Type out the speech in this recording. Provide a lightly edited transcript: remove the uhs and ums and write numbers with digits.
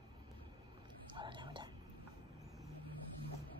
Hold on, hold on.